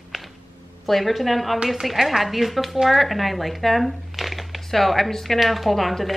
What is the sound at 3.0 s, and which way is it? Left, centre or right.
Speech, centre.